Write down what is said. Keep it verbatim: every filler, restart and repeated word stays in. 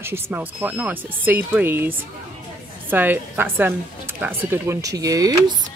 Actually smells quite nice. It's Sea Breeze. So that's um that's a good one to use.